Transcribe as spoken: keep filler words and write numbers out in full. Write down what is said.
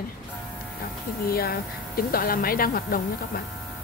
Đó, thì uh, chứng tỏ là máy đang hoạt động nha các bạn.